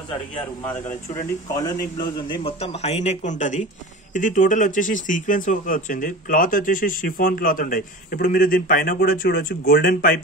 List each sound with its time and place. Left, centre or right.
0.8 s a man's voice: centre; by 10.2 s left